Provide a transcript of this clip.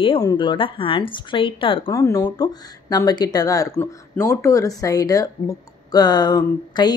உங்களோட ஹேண்ட் ஸ்ட்ரைட்டாக இருக்கணும். நோட்டும் நம்ம கிட்ட தான் இருக்கணும். நோட்டு ஒரு சைடு, புக் கை.